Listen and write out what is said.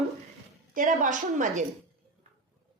যারা বাসন মাজেন।